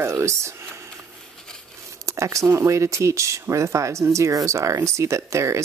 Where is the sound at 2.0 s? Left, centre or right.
Right.